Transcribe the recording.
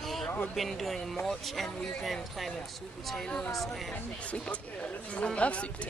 We've been doing mulch and we've been planting sweet potatoes and sweet potatoes. I love sweet potatoes.